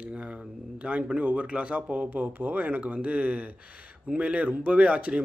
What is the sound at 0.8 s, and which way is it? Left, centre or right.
A man's voice, right.